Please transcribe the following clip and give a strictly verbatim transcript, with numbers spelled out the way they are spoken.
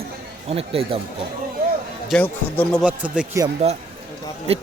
অনেকটাই দাম কম। যাই হোক, ধন্যবাদ। দেখি আমরা।